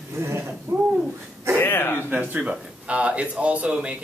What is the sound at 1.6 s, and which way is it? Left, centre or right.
Speech, left.